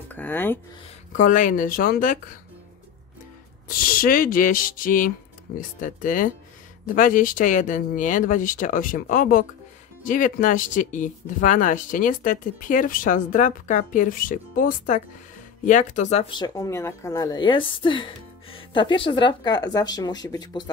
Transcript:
Ok. Kolejny rządek. 30. Niestety. 21 nie, 28 obok. 19 i 12. Niestety pierwsza zdrapka, pierwszy pustak. Jak to zawsze u mnie na kanale jest. Ta pierwsza zdrapka zawsze musi być pusta.